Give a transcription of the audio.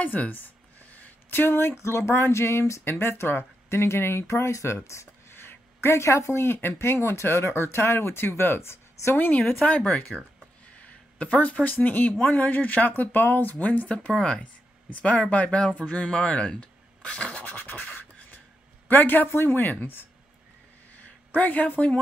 Prizes. Toon Link, LeBron James, and Bethra didn't get any prize votes. Greg Heffley and Penguin Toad are tied with 2 votes, so we need a tiebreaker. The first person to eat 100 chocolate balls wins the prize. Inspired by Battle for Dream Island. Greg Heffley wins. Greg Heffley